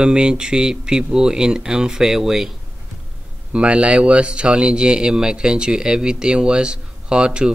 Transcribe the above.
Government treat people in unfair way. My life was challenging in my country. Everything was hard to.